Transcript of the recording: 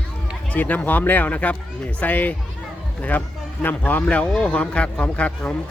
ฉีดน้ำหอมแล้วนะครับนี่ใส่ นะครับน้ำหอมแล้วโอ้หอมคักหอมคักหอม